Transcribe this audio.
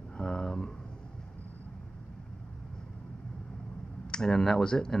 And then that was it. And